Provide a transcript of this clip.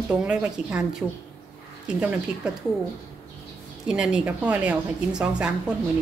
ตรงๆ เลยว่าขี้คร้านชุบ กินกับน้ำพริกปลาทู กินอันนี้ก็พอแล้วค่ะ กินสองสามคนมื้อนี้